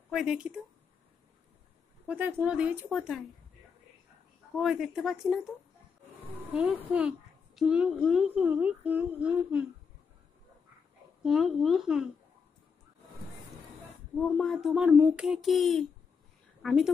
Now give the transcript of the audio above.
কই দেখি তো, কোথায় কুঁড়ো দিয়েছো, কোথায়? কই দেখতে পাচ্ছি না তো। হুম হুম হুম হুম হুম হুম হুম হুম হুম হুম হুম। ও মা, তোমার মুখে কি? আমি তো।